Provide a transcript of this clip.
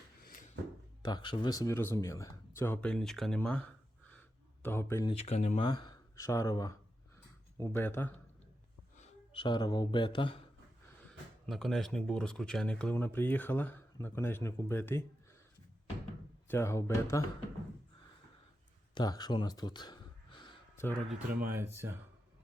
Так, щоб ви собі розуміли. Цього пильничка нема, того пильничка нема. Шарова убита. Шарова убита. Наконечник був розкручений, коли вона приїхала. Наконечник убитий. Тяга вбита. Так, що у нас тут? Це вроді тримається.